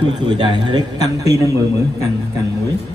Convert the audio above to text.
ជួយដែរហើយកាន់ពីរនឹងមើលកាន់មួយ។